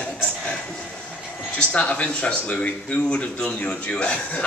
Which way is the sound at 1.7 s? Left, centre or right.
Left.